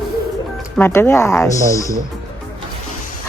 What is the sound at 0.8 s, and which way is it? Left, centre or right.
Speech, centre.